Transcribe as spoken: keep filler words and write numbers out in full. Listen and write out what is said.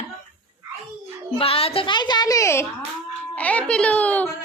बाळाचं काय चालू आहे? ए पिलू.